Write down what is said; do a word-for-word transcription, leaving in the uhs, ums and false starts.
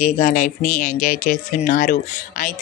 లైఫ్ని ఎంజాయ్ చేస్తున్నారు. అయితే.